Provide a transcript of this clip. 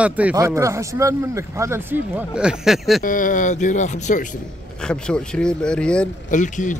لطيف. ترى حشمان منك بحال نسيبها. دايرة 25. 25 ريال الكيلو.